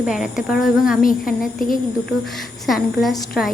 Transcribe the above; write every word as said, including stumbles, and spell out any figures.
বেড়াতে পারো। এবং আমি এখানের থেকে দুটো সানগ্লাস ট্রাই।